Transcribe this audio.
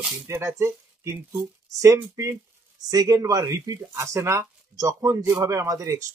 Printed আছে, কিন্তু same print second বার repeat আসে না। যখন যেভাবে আমাদের।